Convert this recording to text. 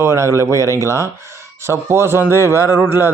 நகரில் போய் இறங்கிக்கலாம். சப்போஸ் வந்து வேறு ரூட்டில்.